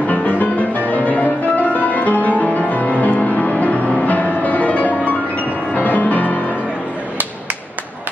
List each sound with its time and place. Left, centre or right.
0.1 s music: left